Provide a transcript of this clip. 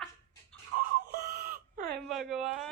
हाय भगवान।